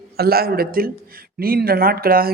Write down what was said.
அல்லாஹ்விடத்தில் நீண்ட நாட்களாக.